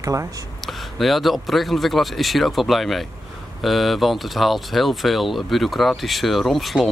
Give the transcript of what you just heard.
Nou ja, de projectontwikkelaars is hier ook wel blij mee. Want het haalt heel veel bureaucratische rompslomp.